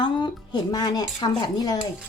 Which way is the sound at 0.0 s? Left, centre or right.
Left.